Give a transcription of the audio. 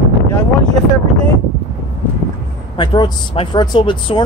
Yeah, I want to yiff every day. My throat's a little bit sore.